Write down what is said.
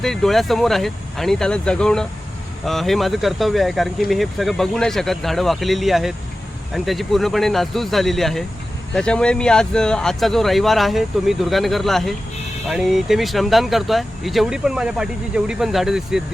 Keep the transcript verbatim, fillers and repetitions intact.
ते डोळ्यासमोर आहेत आणि त्याला जगवणं अ, हे माझं कर्तव्य आहे, कारण की मी हे सगळं बघू नाही शकत. झाडं वाकलेली आहेत आणि त्याची पूर्णपणे नासधूस झालेली आहे. त्याच्यामुळे मी आज आजचा जो रविवार आहे तो मी दुर्गानगरला आहे आणि ते मी श्रमदान करतो आहे. ही जेवढी पण माझ्या पाठीची जेवढी पण झाडं दिसते.